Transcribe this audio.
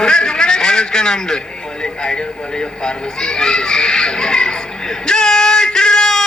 College का नाम ले। College Ideal College of Pharmacy and Research, Kalyan. Jai Shriram.